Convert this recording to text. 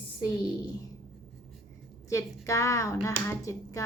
4 79นะคะ79